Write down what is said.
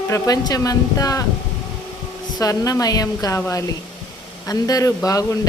ప్రపంచమంతా స్వర్ణమయం కావాలి, అందరూ బాగుండాలి.